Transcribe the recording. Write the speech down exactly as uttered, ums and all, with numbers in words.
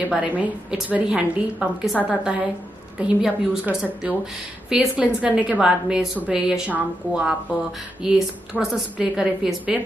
बारे में। It's very handy, pump के साथ आता है, कहीं भी आप यूज कर सकते हो। फेस क्लेंस करने के बाद में सुबह या शाम को आप ये थोड़ा सा स्प्रे करें फेस पे।